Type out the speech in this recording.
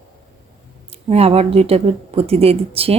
আমি আবার দুইটা পুঁতি দিয়ে দিচ্ছি।